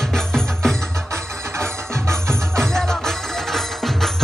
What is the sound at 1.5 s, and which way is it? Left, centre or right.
Music, right.